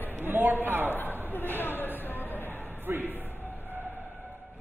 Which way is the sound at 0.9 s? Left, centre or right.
Left.